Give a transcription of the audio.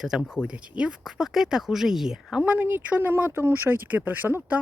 там ходять. І в пакетах вже є. А в мене нічого нема, тому що я тільки прийшла. Ну там.